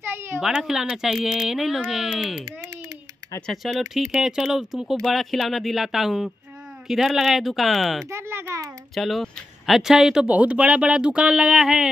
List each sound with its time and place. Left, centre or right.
0.1 s a sound: right
0.6 s speech: centre
3.9 s speech: centre
8.1 s a sound: right
8.9 s speech: centre
10.2 s speech: centre